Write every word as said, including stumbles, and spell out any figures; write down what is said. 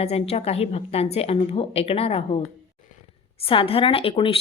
महाराजांच्या काही भक्तांचे अनुभव ऐकणार आहोत. साधारण एकोणीसशे.